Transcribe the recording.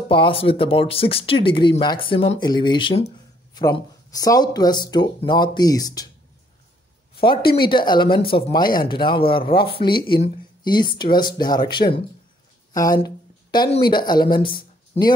Pass with about 60-degree maximum elevation from southwest to northeast. 40-meter elements of my antenna were roughly in east-west direction and 10-meter elements near.